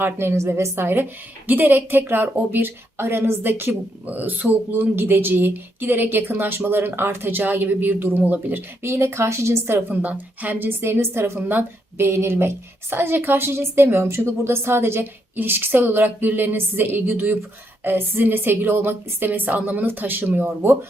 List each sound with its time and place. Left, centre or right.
0.0 s a woman's voice: right
9.9 s a woman's voice: right